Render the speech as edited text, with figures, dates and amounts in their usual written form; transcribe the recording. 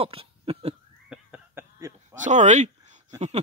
Sorry.